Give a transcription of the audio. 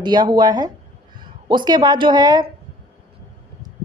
दिया हुआ है। उसके बाद जो है।